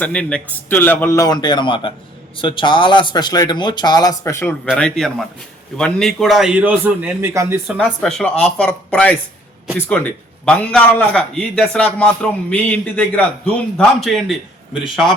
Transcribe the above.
అన్ని నెక్స్ట్ లెవెల్లో ఉంటాయి అన్నమాట. సో చాలా స్పెషల్ ఐటము, చాలా స్పెషల్ వెరైటీ అనమాట. ఇవన్నీ కూడా ఈరోజు నేను మీకు అందిస్తున్న special offer price. తీసుకోండి. బంగారం లాగా ఈ దసరాకు మాత్రం మీ ఇంటి దగ్గర ధూమ్ ధామ్ చేయండి. మీరు షాప్.